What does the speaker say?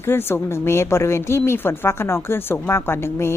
คลื่นสูง 1 เมตร บริเวณที่มีฝนฟ้าคะนองคลื่นสูงมากกว่า 1 เม